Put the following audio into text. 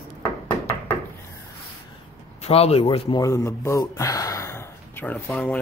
Probably worth more than the boat. Trying to find one.